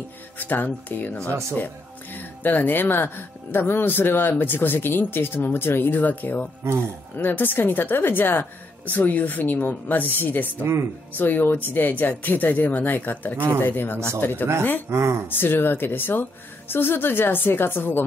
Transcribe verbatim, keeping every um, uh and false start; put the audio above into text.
負担っていうのもあって。そりゃそうだよ。だからね、まあ、多分それは自己責任っていう人ももちろんいるわけよ。うん。確かに例えばじゃあ、そういうふうにも貧しいですと。うん。そういうお家で、じゃあ携帯電話ないかったら携帯電話があったりとかね、うん。するわけでしょ。そうするとじゃあ生活保護。